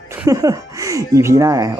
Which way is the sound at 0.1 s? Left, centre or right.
Centre.